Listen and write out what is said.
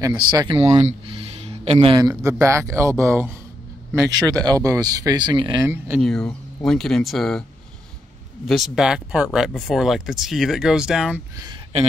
And the second one, and then the back elbow, make sure the elbow is facing in and you link it into this back part right before like the T that goes down. And then